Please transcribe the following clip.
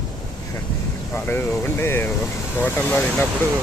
వాడు ఉండే హోటల్లో తిన్నప్పుడు.